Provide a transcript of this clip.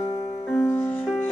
(no speech)